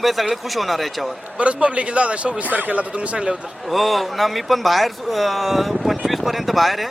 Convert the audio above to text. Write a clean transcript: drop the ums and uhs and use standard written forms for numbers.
सगळे खुश होणार याच्यावर. बरंच पब्लिक येईल दादा 26 तारखेला, तर तुम्ही सांगितल्याबद्दल. हो ना, मी पण बाहेर 25 पर्यंत बाहेर आहे.